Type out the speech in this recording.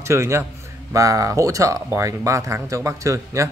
Chơi nhá. Và hỗ trợ bảo hành 3 tháng cho các bác chơi nhá.